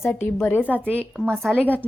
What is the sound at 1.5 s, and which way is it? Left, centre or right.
Speech, right.